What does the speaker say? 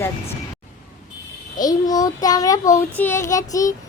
যাচ্ছে। এই মুহূর্তে আমরা পৌঁছে গেছি।